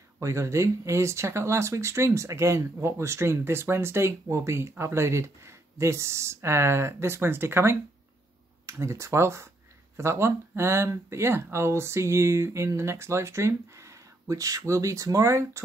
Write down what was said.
All you got to do is check out last week's streams. Again, what was streamed this Wednesday will be uploaded this Wednesday coming. I think the 12th for that one. But yeah, I will see you in the next live stream, which will be tomorrow.